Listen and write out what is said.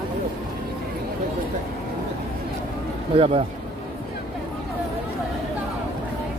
不要不要。